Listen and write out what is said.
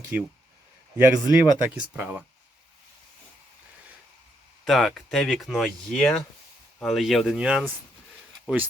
Як зліва, так і справа. Так, те вікно є, але є один нюанс. Ось.